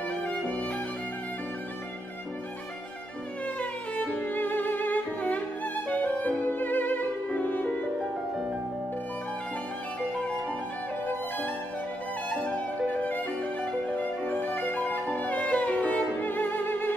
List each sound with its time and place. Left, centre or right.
0.3 s violin: left
3.9 s music: left
10.1 s music: centre
11.1 s violin: left
12.3 s music: left
16.2 s music: left